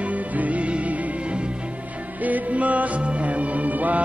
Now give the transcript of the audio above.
Be. It must end.